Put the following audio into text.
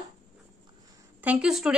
Thank you, student.